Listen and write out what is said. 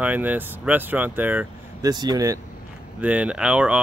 Behind this restaurant there, this unit, then our